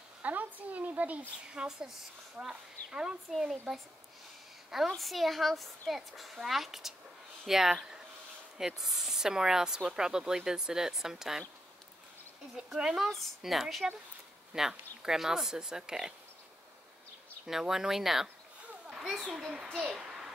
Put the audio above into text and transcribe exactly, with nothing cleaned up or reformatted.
I don't see anybody's house is cracked. I don't see anybody. I don't see a house that's cracked. Yeah, it's somewhere else. We'll probably visit it sometime. Is it Grandma's? No. No, Grandma's is okay. No one we know. This and then dig.